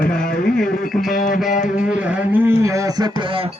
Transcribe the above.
बाई रुक्माबाई राणी सत्वा.